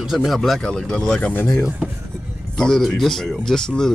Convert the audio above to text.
Tell me how black I look. Do I look like I'm in hell? Little, just a little.